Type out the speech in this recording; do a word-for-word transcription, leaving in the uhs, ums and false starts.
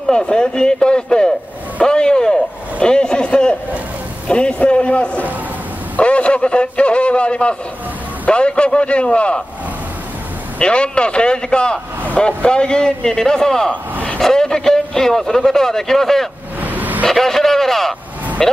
の政治に対して関与を禁止して禁止しております。公職選挙法があります。外国人は日本の政治家、国会議員に皆様政治献金をすることはできません。しかしながら。